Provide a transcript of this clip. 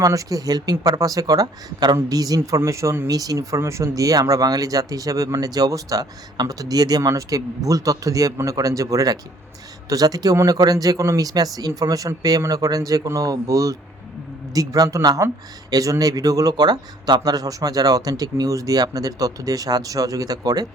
মানুষকে হেল্পিং পারপাসে করা, কারণ ডিসইনফরমেশন, মিস ইনফরমেশন দিয়ে আমরা বাঙালি জাতি হিসাবে মানে যে অবস্থা, আমরা তো দিয়ে দিয়ে মানুষকে ভুল তথ্য দিয়ে মনে করেন যে ভরে রাখি। তো যাতে কেউ মনে করেন যে কোনো মিসম্যাচ ইনফরমেশন পেয়ে মনে করেন যে কোনো ভুল দিকভ্রান্ত না হন, এই জন্য এই ভিডিওগুলো করা। তো আপনারা সবসময় যারা অথেন্টিক নিউজ দিয়ে আপনাদের তথ্য দিয়ে সাহায্য সহযোগিতা করে।